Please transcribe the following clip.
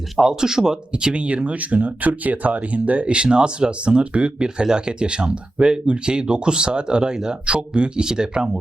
6 Şubat 2023 günü Türkiye tarihinde eşine az rastlanır büyük bir felaket yaşandı ve ülkeyi 9 saat arayla çok büyük iki deprem vurdu.